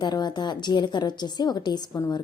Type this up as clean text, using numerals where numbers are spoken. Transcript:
తర్వాత జీలకర్ర వచ్చేసి 1 టీ స్పూన్ వరకు.